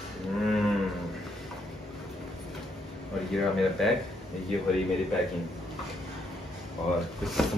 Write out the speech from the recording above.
और ये रहा मेरा बैग, ये हो रही मेरी पैकिंग और कुछ।